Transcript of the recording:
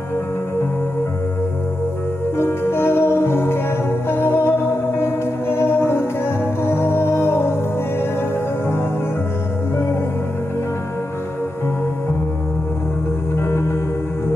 Look out, look out, look out, look out, there are murderers.